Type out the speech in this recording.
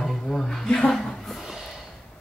아니고요.